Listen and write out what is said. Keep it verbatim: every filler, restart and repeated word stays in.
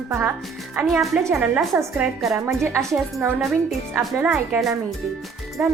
पहा आणि आपल्या चॅनलला सबस्क्राईब करा, म्हणजे असेच नवनवीन टिप्स आपल्याला ऐकायला मिळतील. धन्यवाद.